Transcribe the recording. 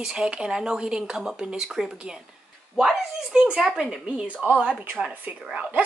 As heck, and I know he didn't come up in this crib again. Why does these things happen to me is all I be trying to figure out.